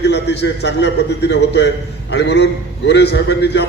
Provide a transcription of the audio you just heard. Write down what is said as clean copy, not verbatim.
अतिशय चांगल्या पद्धतीने होतोय. आणि म्हणून गोरे साहेबांनी ज्या